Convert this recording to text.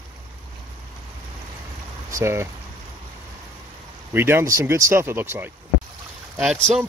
So we down to some good stuff, it looks like. At some